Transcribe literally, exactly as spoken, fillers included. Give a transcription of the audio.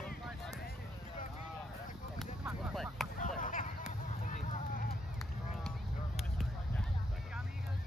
Play. Play.